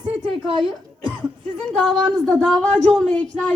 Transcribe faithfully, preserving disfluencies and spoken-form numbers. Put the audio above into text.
S T K'yı sizin davanızda davacı olmaya ikna